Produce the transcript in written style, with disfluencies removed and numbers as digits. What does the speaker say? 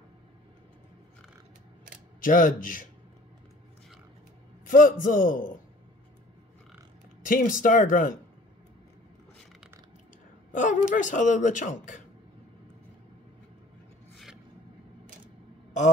Judge. Floatzel. Team Star Grunt. Oh, Reverse Holo Lechonk.